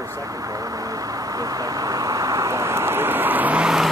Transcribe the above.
Second goal, and then it goes back to.